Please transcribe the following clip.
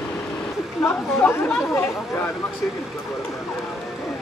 Ja, dat mag zeker een klap worden.